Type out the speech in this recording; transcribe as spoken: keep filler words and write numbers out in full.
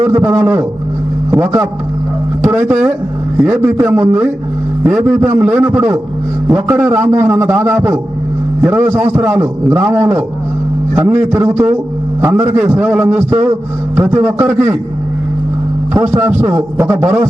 అభివృద్ధి పదంలో ఒక ఇప్పుడైతే ఏబిపిఎం ఉంది. ఏబిపిఎం లేనప్పుడు ఒక్కడే రామ్మోహన్ అన్న దాదాపు ఇరవై సంవత్సరాలు గ్రామంలో అన్నీ తిరుగుతూ అందరికీ సేవలు అందిస్తూ ప్రతి ఒక్కరికి పోస్ట్ ఆఫీసు ఒక భరోసా.